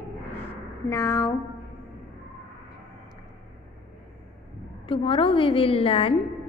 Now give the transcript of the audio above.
Now tomorrow we will learn.